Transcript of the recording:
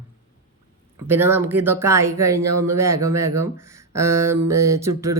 പിന്നെ നമുക്ക് ഇതൊക്കെ ആയി കഴിഞ്ഞാൽ ഒന്ന് വേഗം വേഗം ചുട്ടെടുക്കാം.